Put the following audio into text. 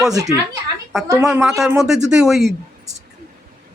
Positive. আর তোমার মাথার মধ্যে যদি ওই।